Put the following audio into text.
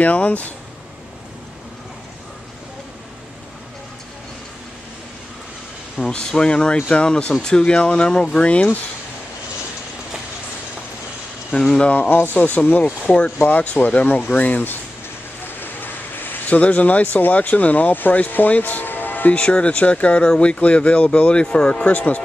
Gallons. I'm swinging right down to some 2-gallon emerald greens. And also some little quart boxwood emerald greens. So there's a nice selection in all price points. Be sure to check out our weekly availability for our Christmas.